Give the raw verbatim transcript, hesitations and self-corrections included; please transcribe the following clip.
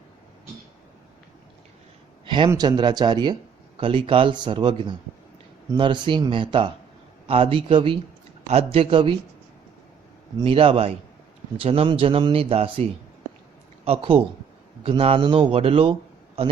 હેમચંદ્રાચાર્ય કલિકાલ સર્વજ્ઞ, નરસિંહ મહેતા આદિકવિ આદ્યકવિ, મીરાબાઈ જનમ જનમની દાસી, અખો જ્ઞાનનો વડલો. અને.